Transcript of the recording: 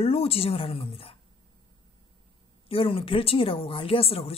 별로 지정을 하는 겁니다. 이걸 우리는 별칭이라고 alias라고 그러죠.